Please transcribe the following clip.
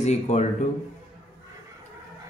Equal to.